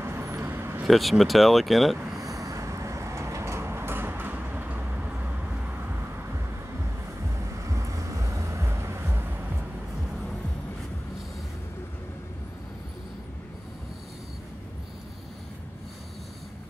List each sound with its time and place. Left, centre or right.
0.0 s vehicle: right
0.8 s speech: centre
2.2 s vehicle: right; by 5.3 s centre
7.6 s vehicle: right